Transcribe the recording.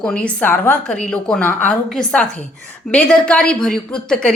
લોકોની સારવાર કરી લોકોના આરોગ્ય સાથે બેદરકારી ભર્યું કૃત્ય કરી.